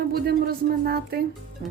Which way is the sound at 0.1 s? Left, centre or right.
Right.